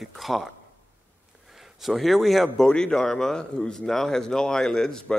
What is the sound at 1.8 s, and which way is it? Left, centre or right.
Speech, centre.